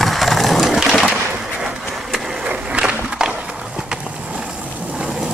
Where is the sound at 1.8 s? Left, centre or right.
Centre.